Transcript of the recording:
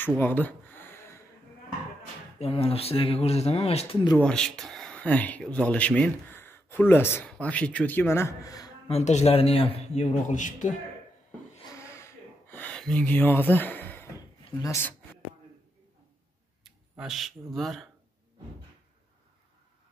Shu vaqtda yomonlab sizlarga ko'rsataman, mana shu tindirib yuborishibdi. Ay, uzoqlashmayin. Xullas, вообще четкий, mana montajlarini ham yevro qilishibdi. Menga yoqdi. Xullas, mana shu ular.